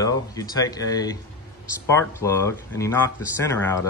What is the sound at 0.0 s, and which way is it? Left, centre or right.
Speech, centre.